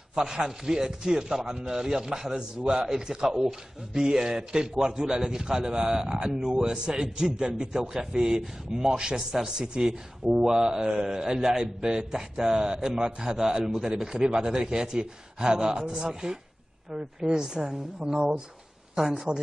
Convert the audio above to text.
فرحان كبير كثير طبعا رياض محرز والتقائه ببيب غوارديولا الذي قال أنه سعيد جدا بالتوقيع في مانشستر سيتي واللعب تحت إمرة هذا المدرب الكبير. بعد ذلك يأتي هذا التصريح. Very pleased and honored. Time for.